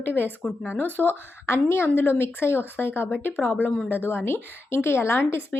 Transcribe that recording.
వేసుకుంటున్నాను. సో అన్నీ అందులో మిక్స్ అయ్యి వస్తాయి కాబట్టి ప్రాబ్లం ఉండదు అని. ఇంకా ఎలాంటి స్వీట్.